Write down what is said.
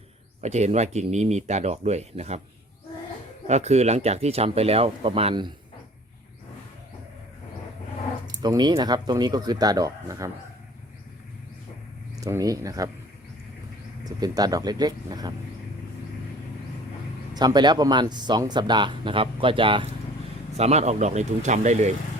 ก็จะเห็นว่ากิ่งนี้มีตาดอกด้วยนะครับ ก็คือหลังจากที่ชำไปแล้วประมาณ ตรงนี้นะครับ ตรงนี้ก็คือตาดอกนะครับ ตรงนี้นะครับ จะเป็นตาดอกเล็ก ๆนะครับ ชำไปแล้วประมาณ 2 สัปดาห์นะครับ ก็จะ สามารถออกดอกในถุงชำได้เลย